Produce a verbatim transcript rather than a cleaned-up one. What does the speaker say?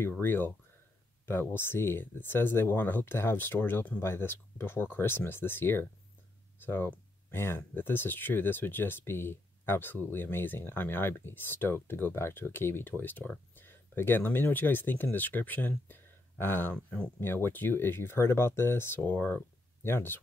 Real, but we'll see. It says they want to hope to have stores open by this before Christmas this year. So, man, if this is true, this would just be absolutely amazing. I mean, I'd be stoked to go back to a K B Toy store. But again, let me know what you guys think in the description. Um, and you know, what you, if you've heard about this, or yeah, just